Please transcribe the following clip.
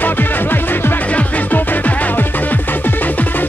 Mug in the place, it's back down to Storm in the house.